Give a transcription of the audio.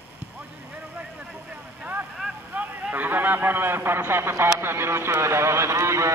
Takže dámy a pánové, v 55. minutě dáváme druhý gól.